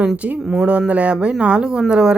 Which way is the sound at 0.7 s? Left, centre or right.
Right.